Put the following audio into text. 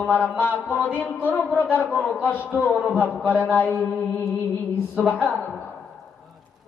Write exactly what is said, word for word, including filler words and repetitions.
তোমার মা কোনোদিন কোন প্রকার কোনো কষ্ট অনুভব করে নাই। সুবহানাল্লাহ।